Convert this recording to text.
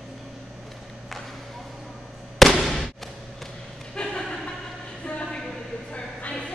Laughing really gets hard.